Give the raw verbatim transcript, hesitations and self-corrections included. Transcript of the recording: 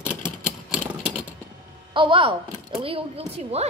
Oh wow, Illegal Guilty won.